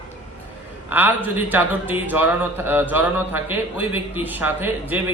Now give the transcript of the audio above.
আর যদি চাদরটি জড়ানো থাকে ওই ব্যক্তির সাথে যে।